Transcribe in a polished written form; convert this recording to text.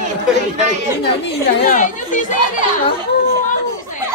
Ini ini ya.